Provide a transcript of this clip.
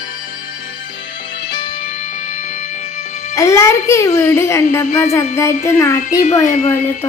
എല്ലാവർക്കും ഈ വീട് കണ്ടപ്പോൾ ചെറുതായിട്ട് നാട്ടിൽ പോയ പോലെ.